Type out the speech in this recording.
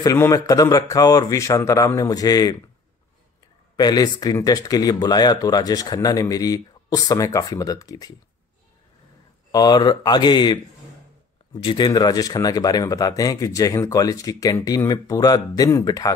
फिल्मों में कदम रखा और we Shantaram ने मुझे पहले स्क्रीन टेस्ट के लिए बुलाया तो राजेश खन्ना ने मेरी उस समय काफ़ी मदद की थी। और आगे जितेंद्र राजेश खन्ना के बारे में बताते हैं कि जय हिंद कॉलेज की कैंटीन में पूरा दिन बिठा।